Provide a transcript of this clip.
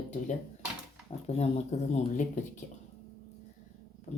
പറ്റില്ല. അപ്പോൾ നമുക്കിത് നുള്ളി പൊരിക്കാം. അപ്പം.